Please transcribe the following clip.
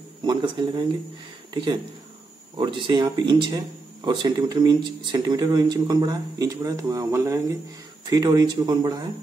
1 का साइन लगाएंगे, ठीक है। और जैसे यहाँ पे इंच है और सेंटीमीटर में इंच, सेंटीमीटर और इंच में कौन बड़ा है? इंच बड़ा है, तो वहाँ 1 लगाएंगे। फीट और इंच में कौन बड़ा है?